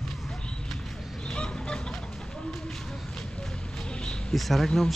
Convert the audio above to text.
این سرک نامش.